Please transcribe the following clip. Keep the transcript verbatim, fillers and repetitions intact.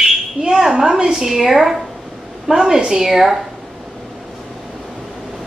Yeah, Mama's here. Mama's here.